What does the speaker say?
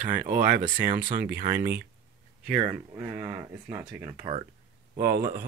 Oh, I have a Samsung behind me. Here, it's not taken apart. Well,